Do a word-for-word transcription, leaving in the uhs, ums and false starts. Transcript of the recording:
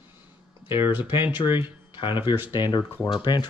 There's a pantry, kind of your standard corner pantry.